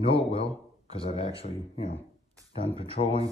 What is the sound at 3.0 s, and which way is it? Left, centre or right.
Speech, left.